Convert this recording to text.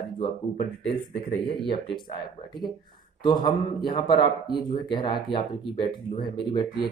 जो आपको ऊपर डिटेल्स दिख रही है, ये अपडेट्स आया हुआ है, ठीक है। तो हम यहाँ पर आप ये जो है कह रहा है कि आपकी बैटरी लो है, मेरी बैटरी।